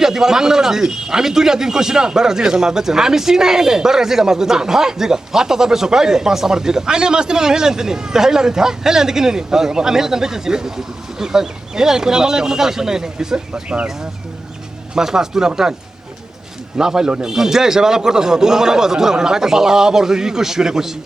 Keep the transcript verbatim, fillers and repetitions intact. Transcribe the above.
মাংনা আমি দুইটা দিন কইছি না। বেড়া জিজ্ঞাসা মাছ বেচে না। আমি চিনাই এনে। বেড়া জিগা মাছ বেচে না হয় জিগা। হাত হাজার বেচো কই পাঁচ আমার দিকা। আইনে মাছ মানে হেলেন তিনি। তে হেলা রে থা। হেলেন কিনে নি। আমি হেলেন বেচেছি। হেলেন কোন আমার কোনো কালেকশন নাই। কিসে? মাছ পাঁচ মাছ পাঁচ তুই না টান। না পাইলো নেম। তুই যে হিসেবে আলাপ করতেছ তুই মনে করছ তুই না পাইতেছ। বালা বড় রিকোয়েস্ট করে কইছি।